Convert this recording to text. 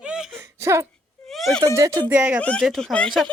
সর, ওই তো জেঠু দেয়গা, তোর জেঠু খাবে, সর।